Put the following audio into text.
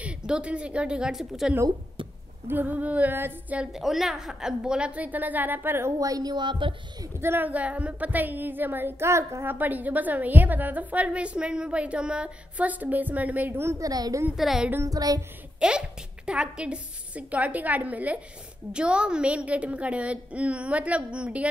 2-3 security guard से पूछा, no चलते और ना बोला तो इतना जा रहा है पर हुआ ही नहीं वहाँ पर, इतना गया हमें पता ही नहीं हमारी कार कहाँ पड़ी। तो बस हमें ये पता था फर्स्ट बेसमेंट में पड़ी, तो हम फर्स्ट बेसमेंट में ढूंढते रहे ढूंढते रहे ढूंढते रहे। एक ठीक ठाक के सिक्योरिटी गार्ड मिले जो मेन गेट में खड़े हुए, मतलब।